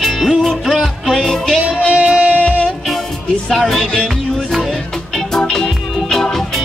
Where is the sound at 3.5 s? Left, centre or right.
Centre.